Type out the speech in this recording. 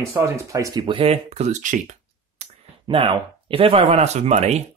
Starting to place people here because it's cheap. Now, if ever I run out of money,